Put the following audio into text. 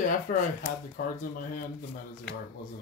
After I had the cards in my hand, the MetaZoo art wasn't.